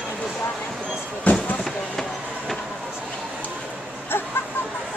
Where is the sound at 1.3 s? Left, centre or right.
Left.